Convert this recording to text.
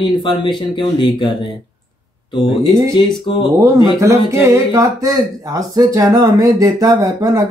Information क्यों leak कर रहे हैं? तो इस चीज को वो मतलब कि एक हाथ से चाइना हमें देता वेपन।